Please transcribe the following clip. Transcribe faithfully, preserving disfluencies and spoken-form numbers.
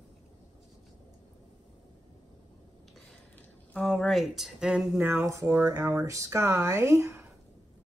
All right, and now for our sky.